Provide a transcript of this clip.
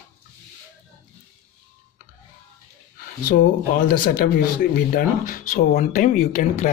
So all the setup is we done. So one time you can crack.